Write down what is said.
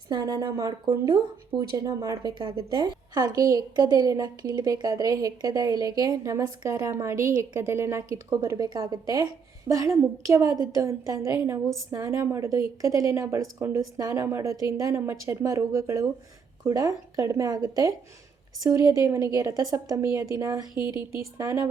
ಸ್ನಾನನ ಮಾಡಿಕೊಂಡು ಪೂಜೆನ ಮಾಡಬೇಕಾಗುತ್ತೆ. ಹಾಗೆ ಎಕ್ಕದೆಲೆನ ಕೀಳಬೇಕಾದ್ರೆ ಎಕ್ಕದ ಎಲೆಗೆ ನಮಸ್ಕಾರ ಮಾಡಿ ಎಕ್ಕದೆಲೆನ ಕಿತ್ಕೊಬರ್ಬೇಕಾಗುತ್ತೆ. ಬಹಳ ಮುಖ್ಯವಾದದ್ದು ಅಂತಂದರೆ ನಾವು ಸ್ನಾನ ಮಾಡೋದು ಎಕ್ಕದೆಲೆನ ಬಳಸ್ಕೊಂಡು ಸ್ನಾನ ಮಾಡೋದ್ರಿಂದ ನಮ್ಮ ಚರ್ಮ ರೋಗಗಳು ಕೂಡ ಕಡಿಮೆ ಆಗುತ್ತೆ. ಸೂರ್ಯದೇವನಿಗೆ ರಥಸಪ್ತಮಿಯ ದಿನ ಈ ರೀತಿ ಸ್ನಾನ.